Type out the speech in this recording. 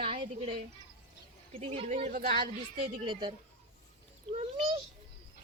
आहे तिकडे किती हिरवे हिरवं गार दिसतंय तिकडे तर. मम्मी.